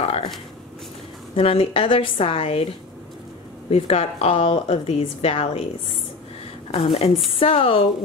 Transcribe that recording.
Then on the other side, we've got all of these valleys. And so